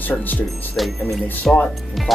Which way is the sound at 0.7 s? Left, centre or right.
Centre.